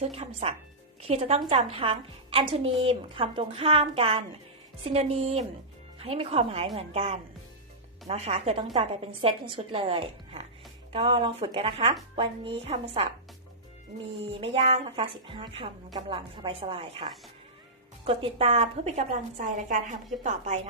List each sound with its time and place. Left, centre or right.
0.0 s a woman's voice: right
14.2 s a woman's voice: right